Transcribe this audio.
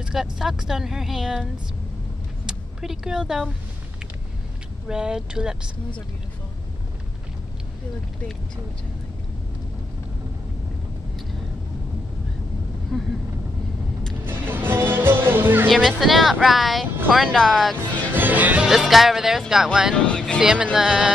She's got socks on her hands. Pretty girl though. Red tulips. Those are beautiful. They look big too, which I like. You're missing out, Rye. Corn dogs. This guy over there's got one. See him in the